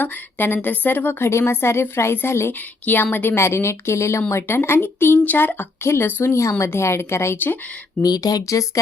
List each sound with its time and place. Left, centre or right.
0.0 s a woman's voice: left
2.6 s a woman's voice: left
3.3 s a woman's voice: left
5.8 s speech: left
7.3 s a woman's voice: left
8.0 s speech: left